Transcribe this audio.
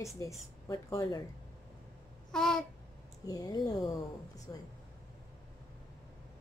Is this? What color? Yellow. This one.